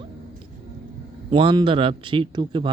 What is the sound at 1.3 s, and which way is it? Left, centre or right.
Speech, right.